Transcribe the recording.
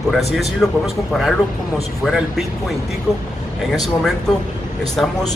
Por así decirlo, podemos compararlo como si fuera el Bitcoin tico. En ese momento estamos